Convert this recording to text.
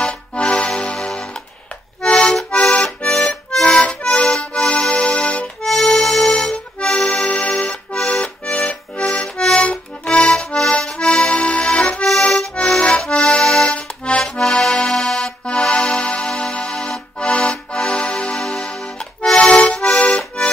(no speech)